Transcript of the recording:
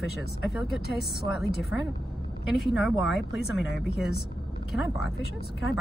Fishers. I feel like it tastes slightly different. And if you know why, please let me know, because can I buy Fishers? Can I buy